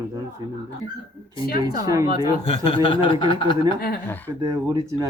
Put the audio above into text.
할 수 있는데 개인적인 취향이잖아, 취향인데요. 저도 옛날에 그랬거든요. 근데 오리지널.